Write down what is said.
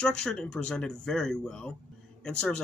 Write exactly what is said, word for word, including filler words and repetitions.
Structured and presented very well, and serves